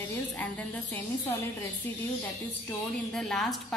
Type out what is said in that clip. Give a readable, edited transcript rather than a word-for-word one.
And then the semi-solid residue that is stored in the last part.